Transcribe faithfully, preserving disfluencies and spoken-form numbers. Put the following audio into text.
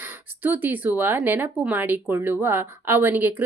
ಸ್ತುತಿಸುವ, ನೆನಪು ಮಾಡಿಕೊಳ್ಳುವ, ಅವನಿಗೆ.